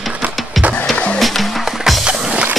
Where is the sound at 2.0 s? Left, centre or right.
Centre.